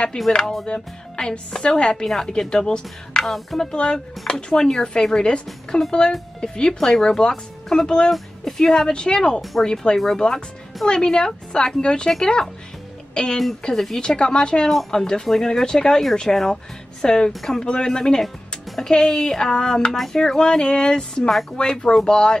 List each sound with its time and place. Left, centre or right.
0.2 s speech: centre
3.3 s speech: centre
3.7 s speech: centre
9.9 s speech: centre
14.7 s speech: centre
17.6 s speech: centre
21.3 s speech: centre
21.5 s speech: centre